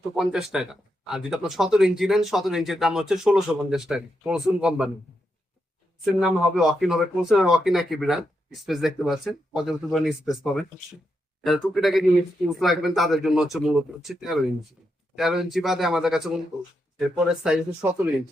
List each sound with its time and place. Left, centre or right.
0.2 s speech: centre
6.1 s speech: centre